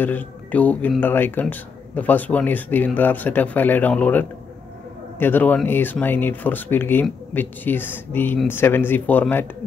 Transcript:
There are two WinRAR icons. The first one is the WinRAR setup file I downloaded. The other one is my Need for Speed game, which is the in 7Z format.